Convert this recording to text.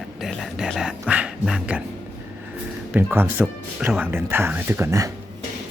ได้แล้วได้แล้วมานั่งกัน เป็นความสุขระหว่างเดินทางนะทุกคนนะ